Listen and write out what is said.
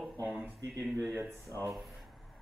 Und die geben wir jetzt auf.